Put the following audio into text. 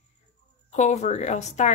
Cover All Star.